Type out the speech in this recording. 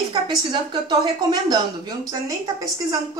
Ficar pesquisando, porque eu tô recomendando, viu? Não precisa nem estar pesquisando por